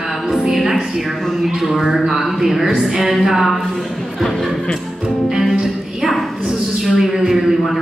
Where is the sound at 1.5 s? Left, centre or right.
Centre.